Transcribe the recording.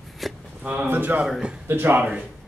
The Jottery. The Jottery.